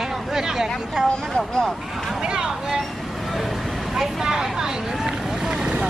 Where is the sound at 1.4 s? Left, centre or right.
Centre.